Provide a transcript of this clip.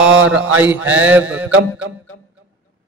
I have come.